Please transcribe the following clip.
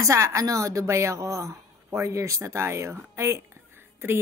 Sa ano, Dubai ako. 4 years na tayo. Ay, 3.